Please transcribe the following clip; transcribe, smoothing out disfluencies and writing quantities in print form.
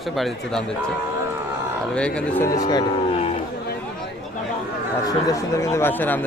বাড়ি দিচ্ছে, দাম দিচ্ছে। আর ভাই কিন্তু 40 কাটে। আর সুন্দর সুন্দর কিন্তু বাচ্চার।